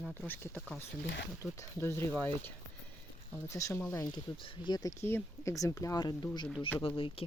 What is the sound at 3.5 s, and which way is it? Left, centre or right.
Speech, left.